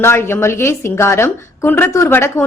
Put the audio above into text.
முன்னாள் எம்எல்ஏ சிங்காரம், குன்றத்தூர் வடக்கு.